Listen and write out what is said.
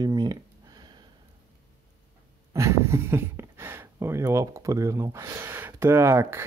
Ой, я лапку подвернул. Так.